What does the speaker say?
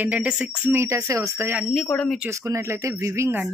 ఏంటంటే 6 మీటర్సే వస్తాయి. అన్నీ కూడా మీరు చూసుకున్నట్లయితే వివింగ్ అండి.